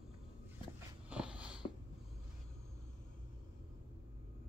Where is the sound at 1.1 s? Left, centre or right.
Centre.